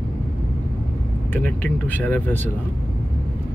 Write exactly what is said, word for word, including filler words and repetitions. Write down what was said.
Connecting to Shahrah Faisal, huh?